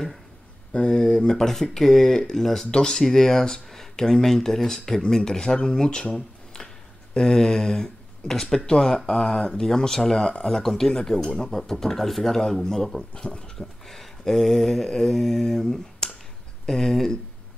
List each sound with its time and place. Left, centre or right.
0.7 s speech: left
1.3 s speech: centre
7.2 s speech: centre
13.1 s speech: left
13.6 s a sound: centre
16.6 s speech: centre